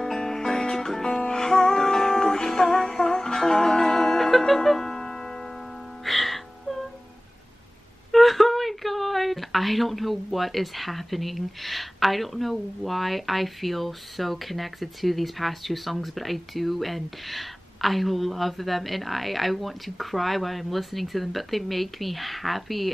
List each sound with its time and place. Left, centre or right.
0.0 s music: centre
5.0 s music: left
6.0 s music: centre
8.1 s speech: centre